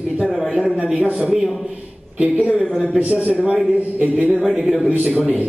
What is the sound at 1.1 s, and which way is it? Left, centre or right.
A man's voice, centre.